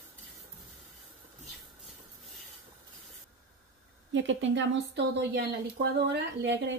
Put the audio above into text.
Ya que tengamos todo ya en la licuadora, le